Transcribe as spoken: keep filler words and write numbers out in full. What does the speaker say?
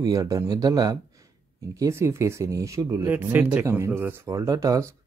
We are done with the lab. In case you face any issue, do let me know in the comments. Progress for the task.